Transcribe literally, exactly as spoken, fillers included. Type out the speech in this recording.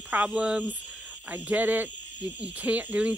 Problems. I get it. You, you can't do anything.